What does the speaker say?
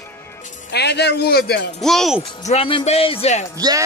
Etherwood. Woo! Drum and bass. Yeah!